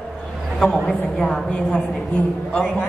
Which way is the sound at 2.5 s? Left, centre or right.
Left.